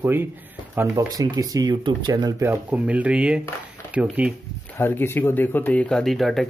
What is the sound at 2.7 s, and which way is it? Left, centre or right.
Speech, centre.